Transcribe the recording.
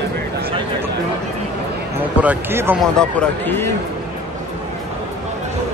Vamos por aqui, vamos andar por aqui.